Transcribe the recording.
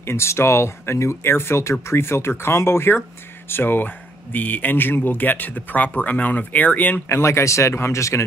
Install a new air filter prefilter combo here, so the engine will get the proper amount of air in. And like I said, I'm just gonna